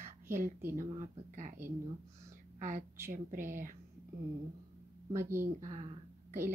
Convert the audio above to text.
Healthy na mga pagkain, no? At syempre, maging kailangan.